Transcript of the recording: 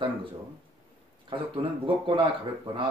거죠. 가속도는 무겁거나 가볍거나.